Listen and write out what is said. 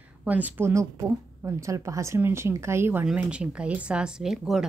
ಒಂದು ಸ್ಪೂನ್ ಉಪ್ಪು, ಒಂದು ಸ್ವಲ್ಪ ಹಸಿರು ಮೆಣಸಿನ್ಕಾಯಿ, ಒಣಮೆಣ್ಸಿನ್ಕಾಯಿ, ಸಾಸಿವೆ, ಗೋಡಂಬಿ.